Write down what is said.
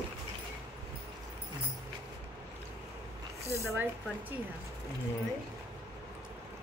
ये दवाई पर्ची है।